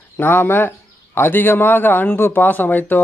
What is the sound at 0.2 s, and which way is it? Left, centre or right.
Speech, left.